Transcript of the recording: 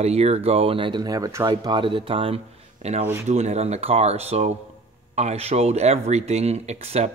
A year ago, and I didn't have a tripod at the time, and I was doing it on the car, so I showed everything except